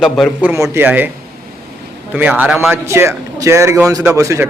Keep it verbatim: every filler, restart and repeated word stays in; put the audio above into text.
भरपूर मोठी आहे. तुम्ही आरामात चे चेअर घेऊन सुद्धा बसू शकता.